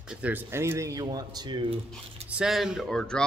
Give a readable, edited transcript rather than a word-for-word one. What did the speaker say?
If there's anything you want to send or drop